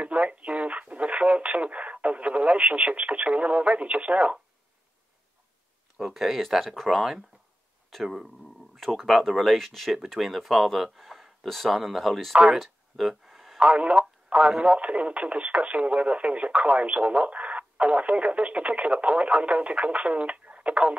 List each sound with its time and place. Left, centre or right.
0.0 s radio: right
5.9 s speech: centre
12.5 s a sound: centre
13.6 s speech: right